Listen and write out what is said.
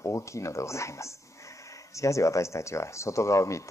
大きいのでございます。しかし私たちは外側を見て。